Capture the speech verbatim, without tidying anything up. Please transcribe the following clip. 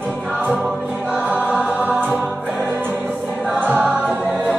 Minha única felicidade.